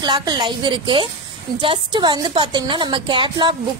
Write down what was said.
Clock live இருக்கு. Just வந்து பார்த்தீங்கன்னா நம்ம கேட்லாக் புக்.